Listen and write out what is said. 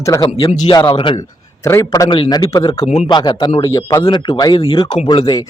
திலகம் எம்ஜிஆர் அவர்கள் திரைப்படங்களில் நடிப்பதற்கு முன்பாக தன்னுடைய 18 வயது இருக்கும் பொழுதே.